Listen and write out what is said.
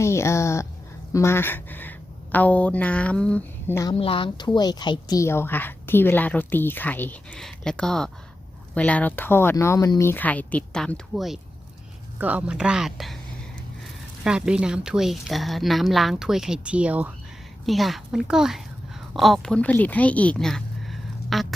ให้ มา เอาน้ำล้างถ้วยไข่เจียวค่ะ ที่เวลาเราตีไข่ แล้วก็ เวลาเราทอดเนาะมันมีไข่ติดตามถ้วย ก็เอามาราด ราดด้วยน้ำถ้วยน้ำล้างถ้วยไข่เจียว นี่ค่ะ มันก็ ออกผลผลิตให้อีกนะ อา